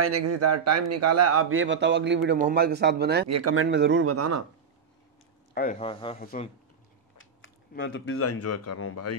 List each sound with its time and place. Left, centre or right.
0.0 s a man's voice: right
3.3 s speech: right
5.5 s speech: left
7.2 s speech: left